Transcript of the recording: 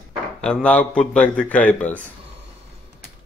And now put back the cables.